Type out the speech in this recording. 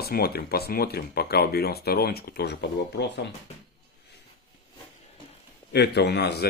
Посмотрим, посмотрим. Пока уберем в стороночку, тоже под вопросом. Это у нас.